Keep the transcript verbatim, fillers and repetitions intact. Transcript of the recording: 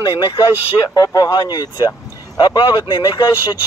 Нехай ще опоганюється, а праведний нехай ще.